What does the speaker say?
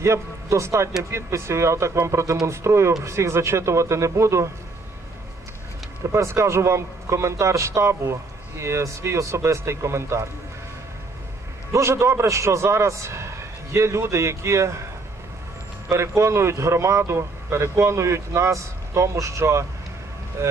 Є достатньо підписів, я отак вам продемонструю, всіх зачитувати не буду. Тепер скажу вам коментар штабу і свій особистий коментар. Дуже добре, що зараз є люди, які переконують громаду, переконують нас в тому, що